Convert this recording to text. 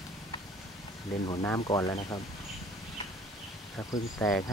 เล่นหัวน้ำก่อนแล้วนะครับ ถ้าผึ้งแตก